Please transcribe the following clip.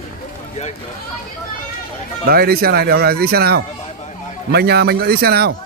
Đây, đi xe này được rồi, đi xe nào? Mình đi xe nào?